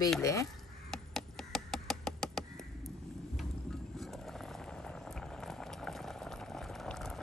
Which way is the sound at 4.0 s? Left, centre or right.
Centre.